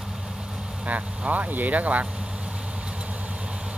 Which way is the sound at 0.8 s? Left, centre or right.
Right.